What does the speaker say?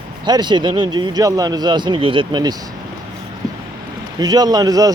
Her şeyden önce Yüce Allah'ın rızasını gözetmeliyiz. Yüce Allah'ın rızası.